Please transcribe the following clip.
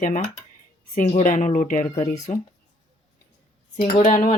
તેમાં સિંગોડાનો લોટ એડ કરીશું. સિંગોડાનો.